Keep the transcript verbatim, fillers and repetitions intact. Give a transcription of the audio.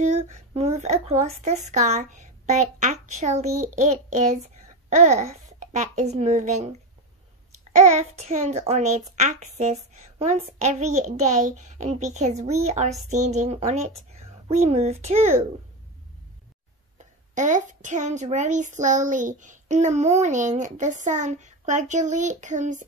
To move across the sky, but actually it is Earth that is moving. Earth turns on its axis once every day, and because we are standing on it, we move too. Earth turns very slowly. In the morning, the sun gradually comes.